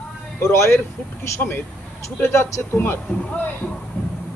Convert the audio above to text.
রয়ের ফুটকি সমেত ছুটে যাচ্ছে তোমার দিকে।